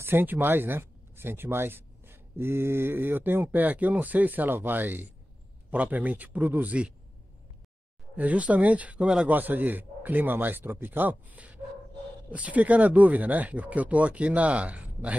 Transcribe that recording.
Sente mais, né? Sente mais. E eu tenho um pé aqui, eu não sei se ela vai propriamente produzir. É justamente como ela gosta de clima mais tropical, se fica na dúvida, né? Porque eu tô aqui na